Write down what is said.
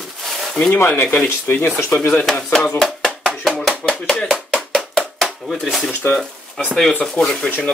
Минимальное количество. Единственное, что обязательно сразу еще можно постучать, вытрясти, потому что остается в кожухе очень много.